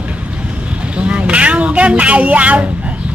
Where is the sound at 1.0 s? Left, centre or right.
Right.